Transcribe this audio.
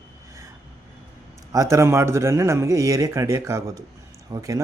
ಆ ಥರ ಮಾಡಿದ್ರೇ ನಮಗೆ ಏರಿಯಾ ಕಂಡಿಡಿಯೋಕ್ಕಾಗೋದು, ಓಕೆನಾ?